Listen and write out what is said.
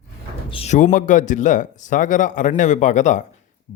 ಶಿವಮೊಗ್ಗ ಜಿಲ್ಲೆ ಸಾಗರ ಅರಣ್ಯ ವಿಭಾಗದ.